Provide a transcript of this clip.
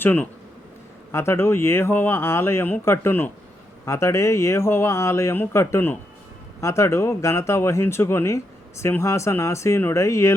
అతడు యెహోవా ఆలయము కట్టును. అతడే యెహోవా ఆలయము కట్టును. అతడు ఘనత వహించుకొని సింహాసనాసీనుడై.